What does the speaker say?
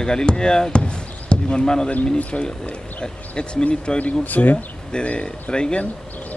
Galilea, que es primo hermano del ministro, ex ministro de Agricultura, de Traiguén.